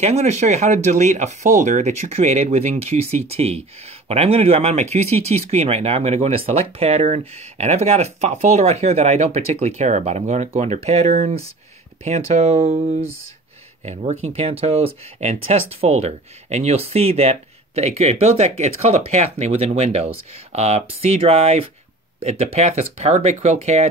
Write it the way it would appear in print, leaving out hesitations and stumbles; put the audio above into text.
I'm going to show you how to delete a folder that you created within QCT. What I'm going to do, I'm on my QCT screen right now. I'm going to go into Select Pattern, and I've got a folder out here that I don't particularly care about. I'm going to go under Patterns, Pantos, and Working Pantos, and Test Folder. And you'll see that it built that, it's called a path name within Windows. C drive, the path is powered by QuillCAD.